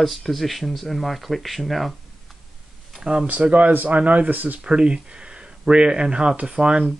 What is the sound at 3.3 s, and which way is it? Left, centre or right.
Speech, right.